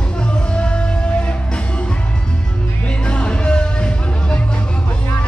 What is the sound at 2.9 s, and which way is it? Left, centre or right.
Music, left.